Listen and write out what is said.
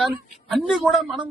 కానీ అన్ని కూడా మనం.